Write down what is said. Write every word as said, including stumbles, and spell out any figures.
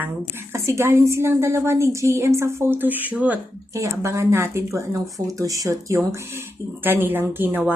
Kasi galing silang dalawa ni J M sa photoshoot. Kaya abangan natin kung anong photoshoot yung kanilang ginawa.